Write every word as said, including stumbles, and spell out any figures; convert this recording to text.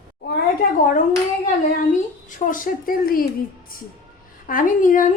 কড়াইটা গরম হয়ে গেলে আমি সর্ষের তেল দিয়ে দিচ্ছি। আমি নিরামিষ।